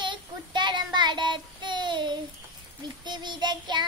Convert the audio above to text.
കുട്ടടം പാടത്ത് വിത്ത് വിതയ്ക്കാൻ.